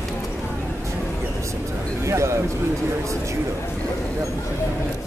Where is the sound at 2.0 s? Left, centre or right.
Right.